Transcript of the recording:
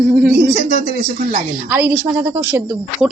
ডিম সেদ্ধ হতে বেশিক্ষণ লাগে না। আর ইলিশ মাছ এত কেউ সেদ্ধ।